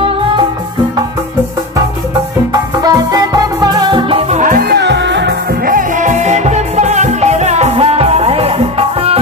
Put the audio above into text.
Bade tepang di. Ayo. Bade tepang iraha.